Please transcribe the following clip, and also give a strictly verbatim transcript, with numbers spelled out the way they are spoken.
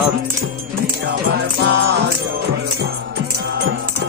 তুমি আমার পাঁজর ভাঙা।